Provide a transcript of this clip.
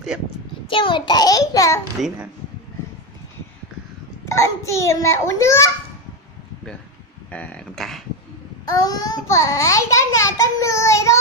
Tiếp. Cho một tí nè. Tí nữa. Con gì mà uống nước? Được. À, con cá. Không phải, đó là con người.